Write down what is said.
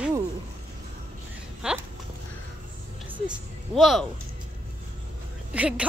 Ooh. Huh? What is this? Whoa.